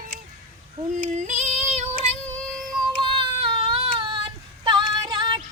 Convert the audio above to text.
ഉണ്ണിയുറങ്ങുവാൻ.